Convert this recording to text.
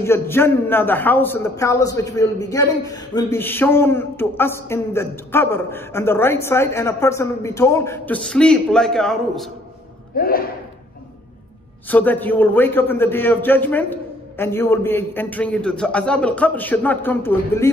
Your Jannah, the house and the palace which we will be getting, will be shown to us in the qabr on the right side, and a person will be told to sleep like a arus, so that you will wake up in the day of judgment and you will be entering into the Azab al-Qabr. Should not come to a believer.